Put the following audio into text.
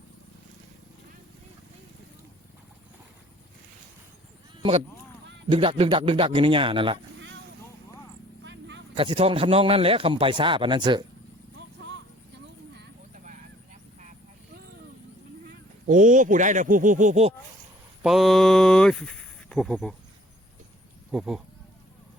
มันก็ดึกดักดึกดักดึกดักอยู่ในหญ้านั่นล่ะ กะสิทองทำนองนั่นแหละ คำไปซ่าปานนั้นเสอะ โอ้ ผู้ใดเด้อ ผู้ เปิด ผู้